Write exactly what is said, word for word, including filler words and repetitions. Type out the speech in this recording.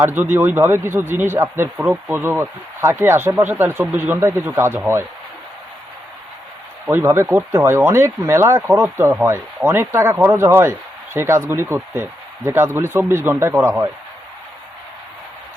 আর যদি ওইভাবে কিছু জিনিস আপনার প্রয়োগ প্রযোগ থাকে আশেপাশে, তাহলে চব্বিশ ঘন্টায় কিছু কাজ হয়। ওইভাবে করতে হয়, অনেক মেলা খরচ হয়, অনেক টাকা খরচ হয় সেই কাজগুলি করতে, যে কাজগুলি চব্বিশ ঘন্টায় করা হয়।